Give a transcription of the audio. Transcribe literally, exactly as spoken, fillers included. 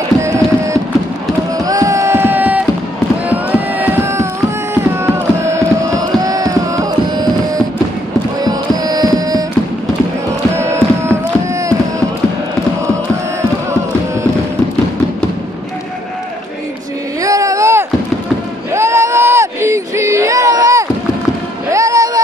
Jedeme! Jedeme! Tygři, jedeme! Jedeme!